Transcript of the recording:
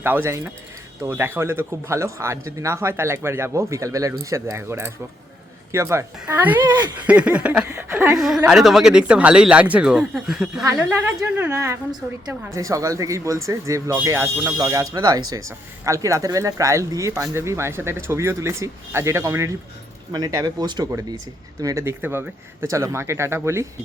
তাও জানি না। তো দেখা হলে তো খুব ভালো, আর যদি না হয় তাহলে একবার যাবো বিকালবেলা রুহির সাথে দেখা করে আসবো। কি ব্যাপার? আরে আরে তোমাকে দেখতে ভালোই লাগছে গো। ভালো লাগার জন্য না, এখন শরীরটা ভালো। সেই সকাল থেকেই বলছে যে ভ্লগে আসবো না, ভ্লগে আসবো না, দাও এসো এসো। কালকে রাতের বেলা ট্রায়াল দিয়ে পাঞ্জাবি মায়ের সাথে একটা ছবিও তুলেছি, আর যেটা কমিউনিটি মানে ট্যাবে পোস্টও করে দিয়েছি, তুমি এটা দেখতে পাবে। তো চলো মাকে টাটা বলি।